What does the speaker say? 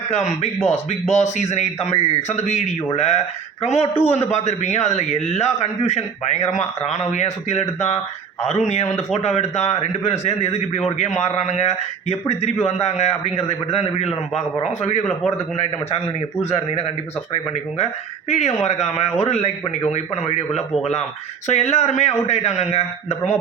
வணக்கம். Bigg Boss season 8 Tamil. அந்த வீடியோவில் ப்ரொமோ 2 வந்து பார்த்துருப்பீங்க. அதில் எல்லா கன்ஃபியூஷன் பயங்கரமாக. ராணவ் ஏன் சுத்தியல் எடுத்தான், அருண் ஏன் வந்து ஃபோட்டோ எடுத்தான், ரெண்டு பேரும் சேர்ந்து எதுக்கு இப்படி ஒரு கேம் ஆடுறானுங்க, எப்படி திருப்பி வந்தாங்க அப்படிங்கிறத பற்றி தான் இந்த வீடியோவில் நம்ம பார்க்க போகிறோம். ஸோ வீடியோக்குள்ளே போகிறதுக்கு முன்னாடி நம்ம சேனல் நீங்கள் புதுசாக இருந்தீங்கன்னா கண்டிப்பாக சப்ஸ்கிரைப் பண்ணிக்கோங்க. வீடியோ மறக்காமல் ஒரு லைக் பண்ணிக்கோங்க. இப்போ நம்ம வீடியோக்குள்ளே போகலாம். ஸோ எல்லாருமே அவுட் ஆயிட்டாங்கங்க. இந்த ப்ரொமோ.